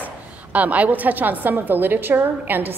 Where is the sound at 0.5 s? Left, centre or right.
Right.